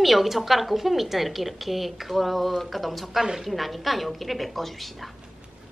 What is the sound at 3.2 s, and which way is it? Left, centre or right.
Speech, centre.